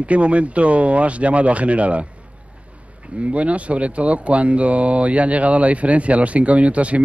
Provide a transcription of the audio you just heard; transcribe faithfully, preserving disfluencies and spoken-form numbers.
¿En qué momento has llamado a Generala? Bueno, sobre todo cuando ya ha llegado la diferencia a los cinco minutos y medio.